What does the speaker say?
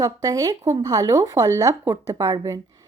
সপ্তাহে খুব ভালো ফল লাভ করতে পারবেন।